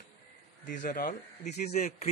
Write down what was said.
These are all. This is a